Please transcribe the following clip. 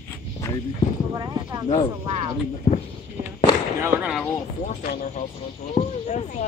Maybe. But what I have found No. So loud. Yeah. Yeah, they're gonna have a little forest around their house eventually. That's